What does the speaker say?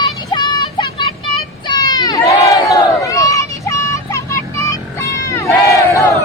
निशान संघटनेचा, निशान संघटनेचा.